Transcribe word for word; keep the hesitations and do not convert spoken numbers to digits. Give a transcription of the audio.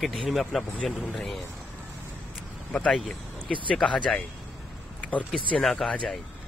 के ढेर में अपना भोजन ढूंढ रहे हैं। बताइए किससे कहा जाए और किससे ना कहा जाए।